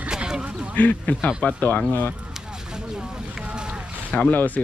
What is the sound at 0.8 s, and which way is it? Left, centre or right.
Speech, left.